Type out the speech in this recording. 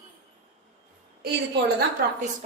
இது போல தான் ப்ராக்டிஸ்.